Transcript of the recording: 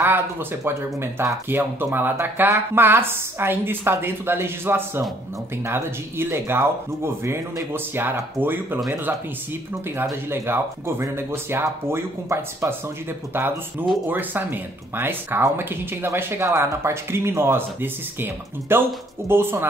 Você pode argumentar que é um toma lá da cá, mas ainda está dentro da legislação. Não tem nada de ilegal no governo negociar apoio, pelo menos a princípio não tem nada de ilegal no governo negociar apoio com participação de deputados no orçamento. Mas calma que a gente ainda vai chegar lá na parte criminosa desse esquema. Então, o Bolsonaro